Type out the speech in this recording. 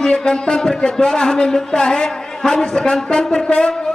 ये गणतंत्र के द्वारा हमें मिलता है। हम इस गणतंत्र को।